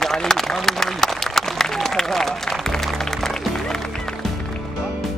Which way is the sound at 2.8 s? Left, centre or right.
Centre.